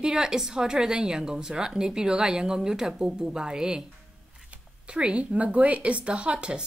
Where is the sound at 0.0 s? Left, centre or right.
Centre.